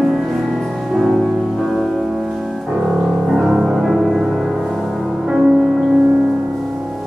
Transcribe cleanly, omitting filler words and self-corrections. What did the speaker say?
(no speech)